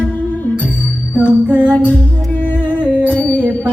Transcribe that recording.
น ต่อกันเรื่อยไป